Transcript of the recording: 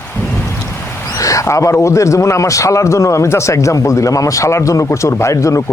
আবার ওদের যেমন আমার শালার জন্য, আমি জাস্ট এক্সাম্পল দিলাম, আমার শালার জন্য করছে, ওর ভাইয়ের জন্য।